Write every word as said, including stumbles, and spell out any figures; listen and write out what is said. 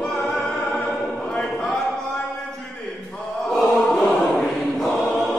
I got my engine in time. Oh, going home.